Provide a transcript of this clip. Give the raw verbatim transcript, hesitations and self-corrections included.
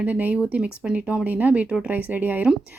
நெய் ஊற்றி மிக்ஸ் பண்ணிட்டோம் அப்படின்னா beetroot rice ready ஆயிரும்.